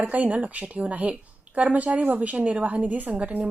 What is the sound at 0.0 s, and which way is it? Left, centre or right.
A woman's voice, right.